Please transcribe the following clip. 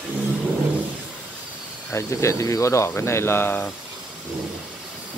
Đấy, chiếc kệ tivi gỗ đỏ cái này là.